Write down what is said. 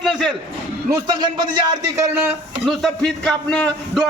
नसेल, नुसतं गणपतीची आरती करणं, नुसतं फीत कापणं.